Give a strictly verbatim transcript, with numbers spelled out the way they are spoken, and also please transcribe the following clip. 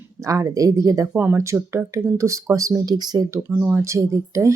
আর এইদিকে দেখো আমার ছোট্ট একটা কিন্তু কসমেটিক্সের দোকানও আছে এদিকটায়।